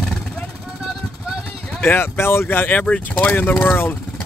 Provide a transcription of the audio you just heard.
Ready for another, buddy? Yeah, Bella's got every toy in the world.